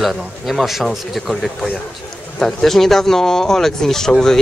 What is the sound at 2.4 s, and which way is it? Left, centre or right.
Speech, centre.